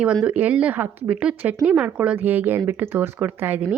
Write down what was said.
ಈ ಒಂದು ಎಳ್ಳು ಹಾಕಿಬಿಟ್ಟು ಚಟ್ನಿ ಮಾಡ್ಕೊಳ್ಳೋದು ಹೇಗೆ ಅಂದ್ಬಿಟ್ಟು ತೋರಿಸ್ಕೊಡ್ತಾ ಇದ್ದೀನಿ.